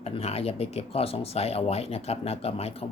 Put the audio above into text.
ปัญหาอย่าไปเก็บข้อสงสัยเอาไว้นะครับนะก็หมายความ